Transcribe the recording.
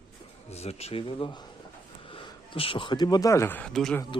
Зачинено. Ну що, ходімо далі. Дуже.